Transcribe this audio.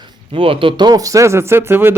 Вот, то все за це ви.